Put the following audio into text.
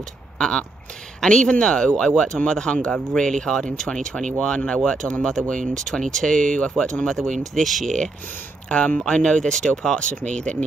And even though I worked on mother hunger really hard in 2021, and I worked on the mother wound 22, I've worked on the mother wound this year, I know there's still parts of me that